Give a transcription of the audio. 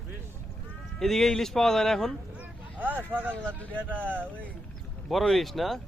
এদিকে ইলিশ পাওয়া যায় না এখন? বড় ইলিশ না?